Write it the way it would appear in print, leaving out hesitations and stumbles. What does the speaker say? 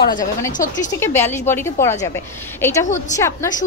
পরা যাবে, মানে 36 থেকে 42 বডিতে পরা যাবে। এটা হচ্ছে আপনার।